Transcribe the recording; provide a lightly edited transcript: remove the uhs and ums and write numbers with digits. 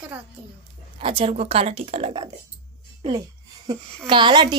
कराती हूँ। अच्छा रुको, काला टीका लगा दे, ले काला टीका।